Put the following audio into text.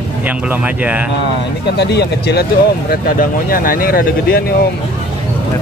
Yang belum aja. Nah, ini kan tadi yang kecilnya tuh Om, red kadangonya. Nah, ini rada gedean nih Om. Red.